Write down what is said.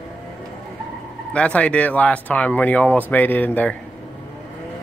That's how you did it last time when you almost made it in there.